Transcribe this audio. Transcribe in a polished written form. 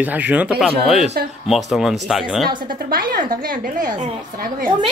A janta pra nós, mostrando lá no Instagram. Isso é sinal, você tá trabalhando, tá vendo? Beleza. Estraga mesmo.